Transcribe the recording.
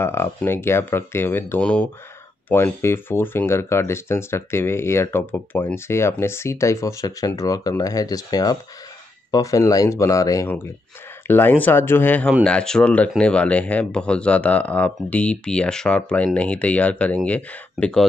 आपने गैप रखते हुए दोनों पॉइंट पे 4 फिंगर का डिस्टेंस रखते हुए air top up point से आपने C type of section draw करना है, जिसमें आप puff and lines बना रहे होंगे। लाइंस आज जो है हम नेचुरल रखने वाले हैं, बहुत ज़्यादा आप डीप या शार्प लाइन नहीं तैयार करेंगे because.